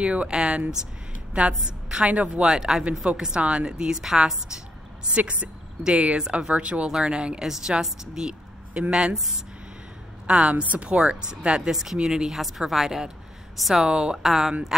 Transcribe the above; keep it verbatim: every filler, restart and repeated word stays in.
And that's kind of what I've been focused on these past six days of virtual learning, is just the immense um, support that this community has provided. So um,